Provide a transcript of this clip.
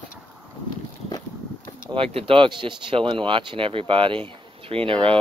I like the dogs just chilling, watching everybody. Three in a row.